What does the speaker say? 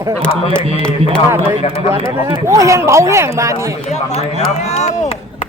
ตัวเลขที่พี่น้องคุยกันนะครับ โอ้ แฮงเบาแฮงบาดนี้ ครับ